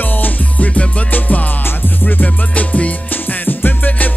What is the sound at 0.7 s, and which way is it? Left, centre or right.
Music, left.